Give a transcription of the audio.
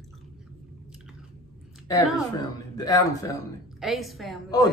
Average family. The Addams Family. Ace Family. Oh,